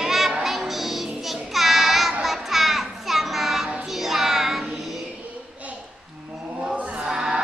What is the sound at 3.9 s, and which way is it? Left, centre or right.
Music, centre.